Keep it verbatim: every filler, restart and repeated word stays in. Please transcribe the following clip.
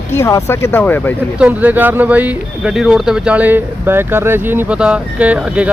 کی حادثہ کداں ہویا بائی جی؟ دھند دے کارن بائی گڈی روڈ تے وچالے بیک کر رہے سی، ایہہ نہیں پتہ کہ اگے۔